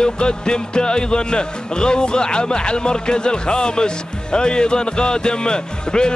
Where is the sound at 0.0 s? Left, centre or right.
Left.